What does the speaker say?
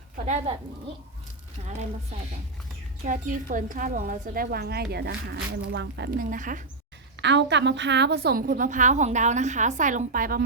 พอได้แบบนี้ หาอะไรมาใส่กันเพื่อที่เฟิร์นข้าหลวงเราจะได้วางง่ายเดี๋ยวดาวหาอะไรมาวางแป๊บนึงนะคะ เอากับมะพร้าวผสมขูดมะพร้าวของดาวนะคะ ใส่ลงไปประมาณ